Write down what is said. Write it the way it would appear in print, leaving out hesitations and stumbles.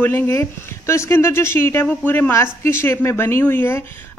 खोलेंगे तो इसके अंदर जो शीट है वो पूरे मास्क की शेप में बनी हुई है।